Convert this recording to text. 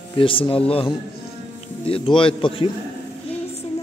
Versin Allah'ım diye dua et bakayım. Versin.